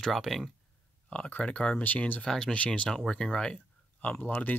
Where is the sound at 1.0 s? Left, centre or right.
Left.